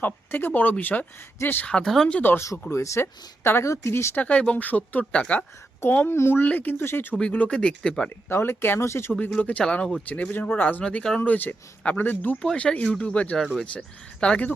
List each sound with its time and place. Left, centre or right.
0.0 s speech: left
1.6 s speech: centre
2.3 s speech: left
3.6 s speech: left
4.1 s speech: left
5.8 s speech: left
6.4 s speech: left
7.2 s speech: left
8.3 s speech: left
9.4 s speech: left
11.8 s speech: left
13.3 s speech: centre
13.7 s speech: centre